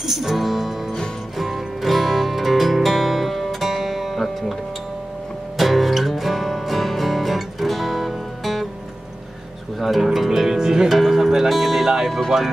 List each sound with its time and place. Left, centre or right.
0.0 s music: centre
5.6 s music: centre
9.8 s music: centre
10.6 s music: right
10.9 s music: centre
12.3 s speech: centre